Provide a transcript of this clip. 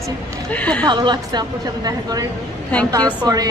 খুব ভালো লাগছে আপুর সাথে দেখা করে। Thank you. তারপরে।